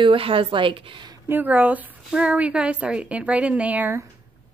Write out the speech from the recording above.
Has like new growth. Where are we, guys? Sorry, right in there.